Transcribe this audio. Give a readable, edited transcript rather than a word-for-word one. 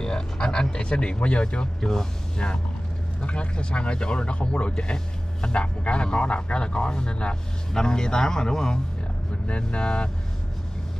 Anh chạy xe điện bao giờ chưa? Chưa. Dạ. Nó khác xe xăng ở chỗ là nó không có độ trễ. Anh đạp một cái là có, đạp cái là có, nên là đâm dây 8 mà đúng không? Dạ, mình nên.